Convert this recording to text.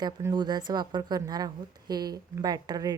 ते आपण दुधाचा वापर करणार आहोत. हे बॅटर रेडी.